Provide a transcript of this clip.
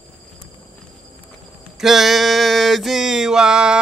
Crazy.